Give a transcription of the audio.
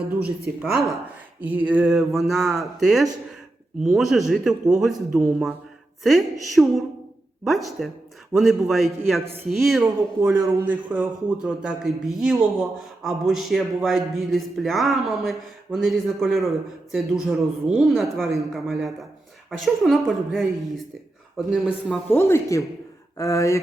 Дуже цікава, і вона теж може жити у когось вдома. Це щур. Бачите? Вони бувають як сірого кольору, у них хутро, так і білого, або ще бувають білі з плямами, вони різнокольорові. Це дуже розумна тваринка, малята. А що ж вона полюбляє їсти? Одним із смаколиків,